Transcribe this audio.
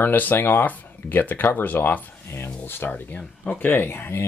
Turn this thing off, get the covers off, and we'll start again. Okay,